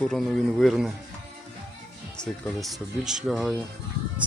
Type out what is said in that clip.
Сторону він вирне. Це колесо більш лягає.